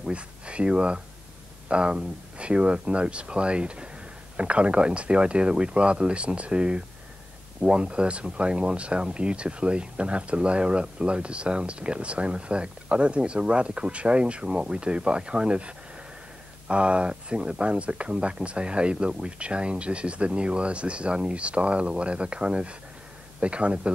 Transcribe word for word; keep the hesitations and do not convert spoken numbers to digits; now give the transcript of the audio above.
With fewer, um, fewer notes played, and kind of got into the idea that we'd rather listen to one person playing one sound beautifully than have to layer up loads of sounds to get the same effect. I don't think it's a radical change from what we do, but I kind of uh, think that bands that come back and say, hey, look, we've changed, this is the new us, this is our new style or whatever, kind of, they kind of